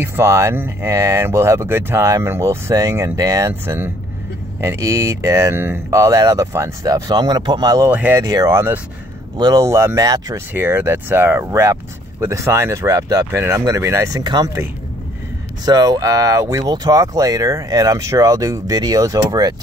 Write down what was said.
Fun, and we'll have a good time, and we'll sing and dance and eat and all that other fun stuff. So I'm going to put my little head here on this little mattress here that's wrapped with the sign is wrapped up in it. I'm going to be nice and comfy. So we will talk later, and I'm sure I'll do videos over at